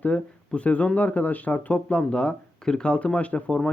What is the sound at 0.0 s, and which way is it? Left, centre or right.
Speech, left.